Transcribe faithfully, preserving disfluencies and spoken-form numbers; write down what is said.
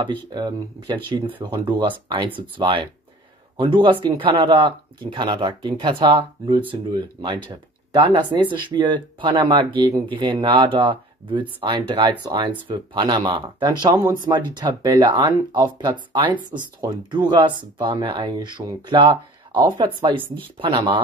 Habe ich ähm, mich entschieden für Honduras eins zu zwei. Honduras gegen Kanada, gegen Kanada, gegen Katar null zu null, mein Tipp. Dann das nächste Spiel, Panama gegen Grenada, wird's ein drei zu eins für Panama. Dann schauen wir uns mal die Tabelle an. Auf Platz eins ist Honduras, war mir eigentlich schon klar. Auf Platz zwei ist nicht Panama.